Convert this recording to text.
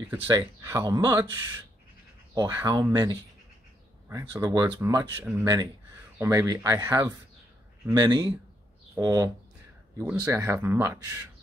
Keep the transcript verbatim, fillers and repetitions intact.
You could say how much or how many, right? So the words much and many, or maybe I have many, or you wouldn't say I have much.